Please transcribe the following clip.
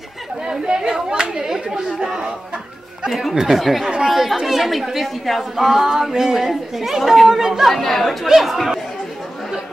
There's only 50,000 people. Lauren. Hey, Lauren, look. Which one is